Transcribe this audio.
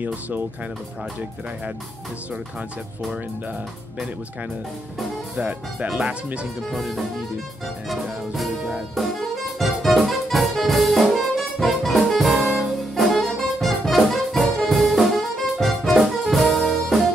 Neo soul kind of a project that I had this sort of concept for, and Bennett was kind of that last missing component I needed, and I was really glad.